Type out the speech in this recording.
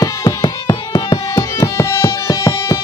(no speech)